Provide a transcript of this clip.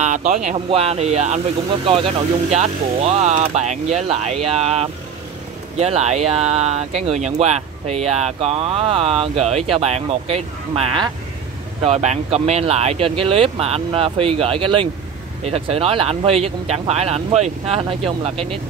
Tối ngày hôm qua thì anh Phi cũng có coi cái nội dung chat của bạn với lại cái người nhận quà, thì có gửi cho bạn một cái mã, rồi bạn comment lại trên cái clip mà anh Phi gửi cái link. Thì thật sự nói là anh Phi chứ cũng chẳng phải là anh Phi ha. Nói chung là cái nick.